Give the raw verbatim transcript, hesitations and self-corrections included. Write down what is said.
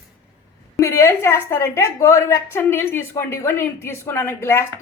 మీరు ఏం చేస్తారంటే గోరువెచ్చని నీళ్ళు తీసుకోండి. ఇగో నేను తీసుకున్నాను గ్లాస్.